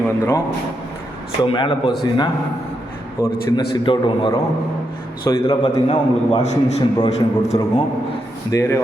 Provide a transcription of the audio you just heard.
வந்துடும். ஸோ மேலே போச்சிங்கன்னா ஒரு சின்ன சிட் அவுட் ஒன்று வரும். ஸோ இதில் பார்த்தீங்கன்னா உங்களுக்கு washing machine provision கொடுத்துருக்கோம். இந்த ஏரியா.